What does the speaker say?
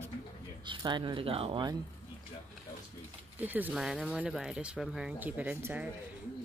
She finally got one. This is mine. I'm going to buy this from her and keep it inside.